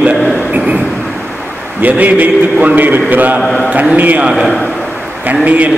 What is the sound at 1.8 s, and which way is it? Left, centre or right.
A man's voice, right.